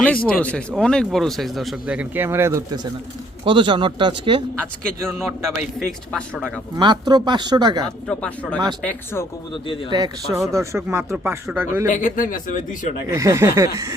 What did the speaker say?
অনেক বড় সাইজ, অনেক বড় সাইজ দর্শক দেখেন, ক্যামেরায় ধরতেছে না। কত চাও নটটা আজকে? আজকের জন্য নটটা ভাই ফিক্সড 500 টাকা পড়বে। মাত্র 500 টাকা। মাত্র 500 টাকা, ট্যাক্স সহ কবুতর দিয়ে দিলাম। ট্যাক্স সহ দর্শক মাত্র 500 টাকা হইলে। ট্যাগের দাম আছে ভাই 200 টাকা।